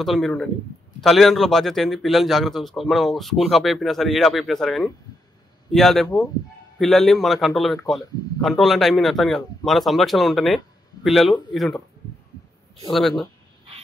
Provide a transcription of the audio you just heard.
మీరు ఉండండి. తల్లిదండ్రుల బాధ్యత ఏంది? పిల్లల్ని జాగ్రత్త చూసుకోవాలి. మనం స్కూల్కి అప్పచెప్పినా సరే, ఏడు అప్పచెప్పినా సరే కానీ ఇవాళ రేపు పిల్లల్ని మన కంట్రోల్లో పెట్టుకోవాలి. కంట్రోల్ అంటే I mean అట్లని కాదు, మన సంరక్షణ ఉంటేనే పిల్లలు ఇది ఉంటారు. అర్థమవుతుందా?